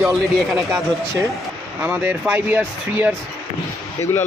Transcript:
Already এখানে কাজ হচ্ছে। আমাদের 5 ইয়ার্স 3 ইয়ার্স এগুলো।